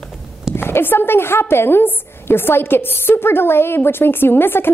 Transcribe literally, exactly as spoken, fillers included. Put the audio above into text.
If something happens, your flight gets super delayed, which makes you miss a